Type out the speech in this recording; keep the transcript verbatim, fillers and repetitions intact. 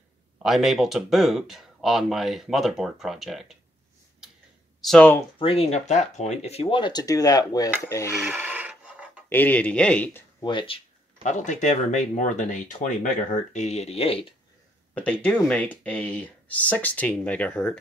I'm able to boot on my motherboard project. So bringing up that point, if you wanted to do that with a eighty eighty-eight, which I don't think they ever made more than a twenty megahertz eighty eighty-eight, but they do make a sixteen megahertz.